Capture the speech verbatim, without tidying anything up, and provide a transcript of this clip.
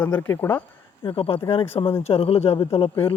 అందరికీ కూడా ఈ యొక్క పథకానికి సంబంధించి అర్హుల జాబితాలో పేర్లు.